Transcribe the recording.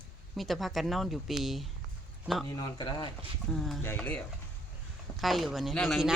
มีแต่พากันนอนอยู่ปี เนาะ นี่นอนก็ได้ ใหญ่เลย ใครอยู่วันนี้ นั่น ที่